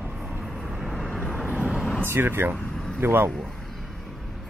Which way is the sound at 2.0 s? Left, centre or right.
Right.